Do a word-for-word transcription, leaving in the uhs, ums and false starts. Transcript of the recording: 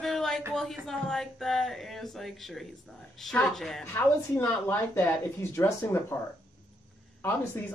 They're like, well, he's not like that. And it's like, sure, he's not. Sure, how, Jan. How is he not like that if he's dressing the part? Obviously, he's